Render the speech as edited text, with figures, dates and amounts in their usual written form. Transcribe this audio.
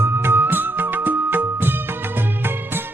(no speech)